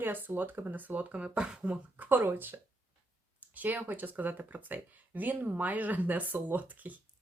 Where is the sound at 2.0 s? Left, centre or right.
Right.